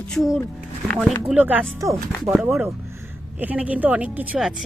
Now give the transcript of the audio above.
প্রচুর অনেকগুলো গাছ তো বড় বড়, এখানে কিন্তু অনেক কিছু আছে।